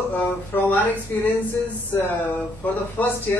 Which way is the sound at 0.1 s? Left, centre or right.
Left.